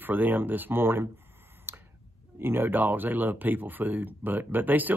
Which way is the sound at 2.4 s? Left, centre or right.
Right.